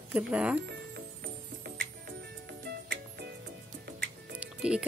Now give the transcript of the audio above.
Gerak. Diikat.